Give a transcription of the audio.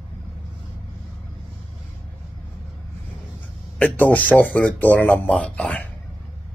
Cidda uu soo xuli doonana ma aqaan.